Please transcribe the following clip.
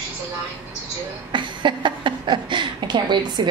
She's allowing me to do it. I can't wait to see the